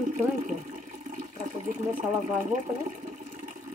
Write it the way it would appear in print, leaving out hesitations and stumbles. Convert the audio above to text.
O tanque, ó, pra poder começar a lavar a roupa, né?